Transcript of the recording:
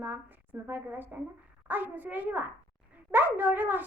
sınıf arkadaşlarına alışma süreci var. Ben 4'e